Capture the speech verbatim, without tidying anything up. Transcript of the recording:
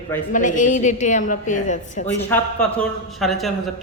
Price মানে এই রেটে আমরা পেয়ে যাচ্ছি। ওই সাত পাথর সাড়ে চার হাজার।